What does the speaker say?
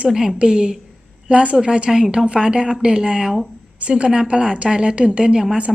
สุดแห่งปี ล่าสุดราชาแห่งท้องฟ้าได้อัปเดตแล้ว ซึ่งก็น่าประหลาดใจและตื่นเต้นอย่างมากสำ